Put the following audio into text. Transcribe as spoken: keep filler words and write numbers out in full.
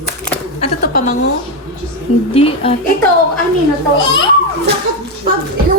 Ano to, pamango? Hindi, ah. Ito, anino to? Bakit?